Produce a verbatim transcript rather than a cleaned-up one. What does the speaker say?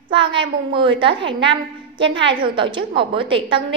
Vào ngày mùng mười Tết hàng năm, danh hài thường tổ chức một bữa tiệc tân niên.